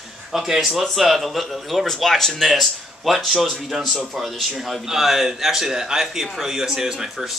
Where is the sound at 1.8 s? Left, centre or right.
Centre.